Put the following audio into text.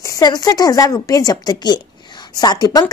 67,000 रुपये जब्त किए। साथ ही पंकज।